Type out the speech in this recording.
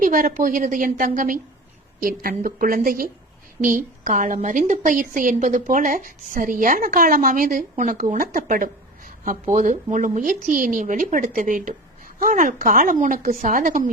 வரப்போகிறது என் தங்கமே, என் அன்பு குழந்தையே. நீ காலமறிந்து பயிர் செய் என்பது போல சரியான காலம் அமைந்து உனக்கு உணர்த்தப்படும். அப்போது முழு முயற்சியை நீ வெளிப்படுத்த வேண்டும். ஆனால் காலம் உனக்கு சாதகம்.